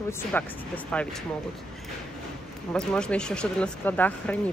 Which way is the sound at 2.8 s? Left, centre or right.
Centre.